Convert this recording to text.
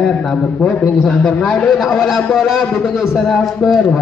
Number 4, binigay sa number 9. Uy, nakawala ang bola. Binigay sa number